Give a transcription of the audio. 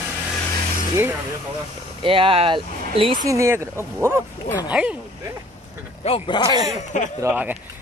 E é a Lince Negra. Ô, bobo. Ai. É o Brian. Droga.